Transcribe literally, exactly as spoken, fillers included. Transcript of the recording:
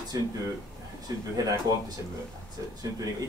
Syntyy, syntyy Helena Konttisen myötä. Se syntyy niin.